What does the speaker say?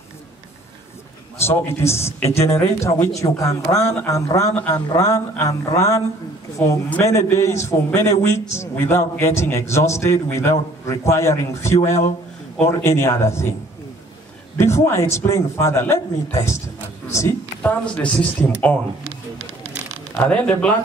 So it is a generator which you can run and run and run and run for many days, for many weeks, without getting exhausted, without requiring fuel or any other thing. Before I explain further, let me test. You see, turns the system on. And then the black